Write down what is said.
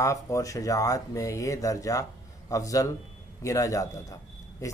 और शुजाअत में ये दर्जा अफजल गिना जाता था।